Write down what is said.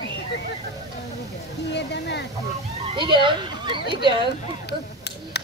Kiérdemeltük? Igen, igen.